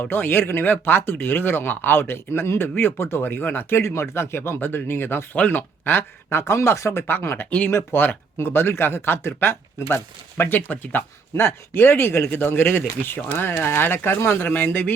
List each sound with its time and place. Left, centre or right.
0.0 s speech: left
7.1 s speech: left